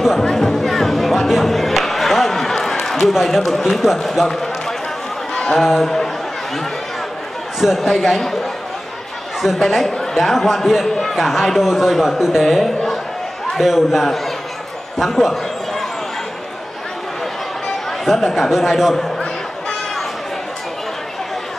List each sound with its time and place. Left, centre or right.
0.2 s music: centre
3.1 s speech: centre
5.3 s a sound: centre
5.6 s a man's voice: centre
7.6 s a man's voice: centre
9.7 s a man's voice: centre
15.0 s a sound: centre
18.0 s a man's voice: centre